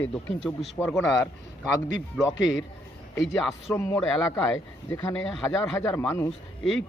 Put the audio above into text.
দক্ষিণ 24 পরগনার কাকদ্বীপ ব্লকের এই যে আশ্রম মোড় এলাকায়, যেখানে হাজার হাজার মানুষ এই